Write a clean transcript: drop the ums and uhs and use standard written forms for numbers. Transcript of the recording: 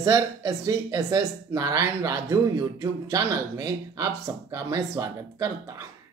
Sir SVSS Narayan Raju YouTube channel में आप सबका मैं स्वागत करता हूं।